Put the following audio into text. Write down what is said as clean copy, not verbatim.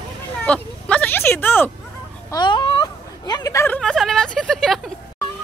Oh, masuknya situ. Oh, yang kita harus masuk lewat situ ya.